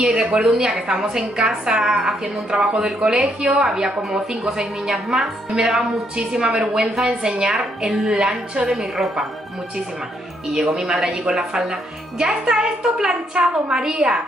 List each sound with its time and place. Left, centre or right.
0.0 s a woman's voice: centre
10.5 s a woman's voice: centre